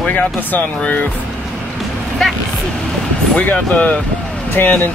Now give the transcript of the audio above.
We got the sunroof. Back seat. We got the tan.